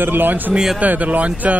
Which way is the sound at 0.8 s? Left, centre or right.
Right.